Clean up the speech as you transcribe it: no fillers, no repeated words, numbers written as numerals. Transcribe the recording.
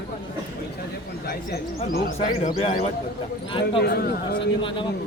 લોકશાહી ઢબે આવ્યા જ બધા.